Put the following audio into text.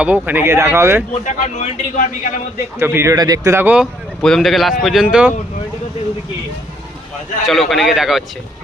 ওখানে গিয়ে দেখা হবে। তো ভিডিওটা দেখতে থাকো প্রথম থেকে লাস্ট পর্যন্ত। চলো ওখানে গিয়ে দেখা হচ্ছে।